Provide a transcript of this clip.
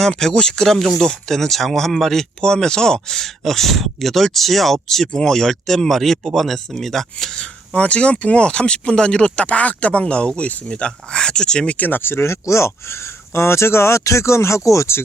한 150g 정도 되는 장어 한 마리 포함해서 8치, 9치 붕어 열댓 마리 뽑아냈습니다. 지금 붕어 30분 단위로 따박따박 나오고 있습니다. 아주 재밌게 낚시를 했고요. 제가 퇴근하고 지금